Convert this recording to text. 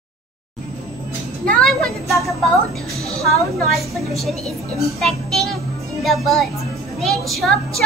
Now I want to talk about how noise pollution is impacting the birds. They chirp, chirp.